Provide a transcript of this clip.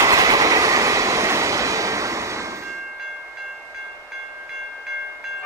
(no speech)